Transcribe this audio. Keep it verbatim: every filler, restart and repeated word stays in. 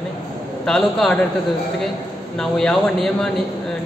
ತಾಲೂಕಾ ಆಡಳಿತದ ಜೊತೆಗೆ ನಾವು ಯಾವ ನಿಯಮ.